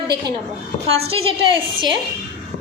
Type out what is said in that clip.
দেখে নেবো। ফার্স্টে যেটা এসছে।